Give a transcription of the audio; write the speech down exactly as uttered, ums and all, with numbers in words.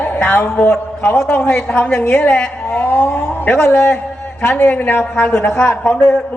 ตามบทเขาก็ต้องให้ทำอย่างนี้แหละ อ๋อ เดี๋ยวก่อนเลย ฉันเองในแนวพานสุนคาตพร้อมด้วย